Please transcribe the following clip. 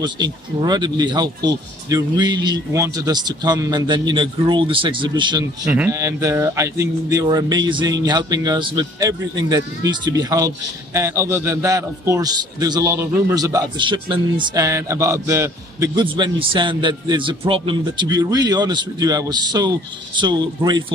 Was incredibly helpful. They really wanted us to come and then grow this exhibition. And I think they were amazing, helping us with everything that needs to be helped. And other than that, of course, there's a lot of rumors about the shipments and about the goods when we send that there's a problem. But to be really honest with you, I was so, so grateful.